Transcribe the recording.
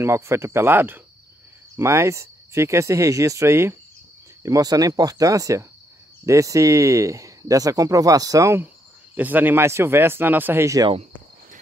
Animal que foi atropelado, mas fica esse registro aí e mostrando a importância dessa comprovação desses animais silvestres na nossa região.